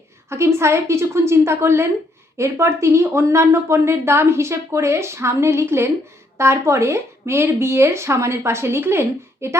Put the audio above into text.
হাকিম সাহেব কিছুক্ষণ চিন্তা করলেন। এরপর তিনি অন্যান্য পণ্যের দাম হিসেব করে সামনে লিখলেন। তারপরে মেয়ের বিয়ের সামানের পাশে লিখলেন, এটা।